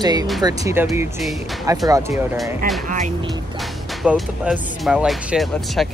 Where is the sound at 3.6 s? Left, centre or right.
Centre.